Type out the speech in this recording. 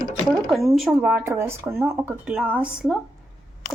ఇప్పుడు కొంచెం వాటర్ వేసుకుందాం. ఒక గ్లాస్లో.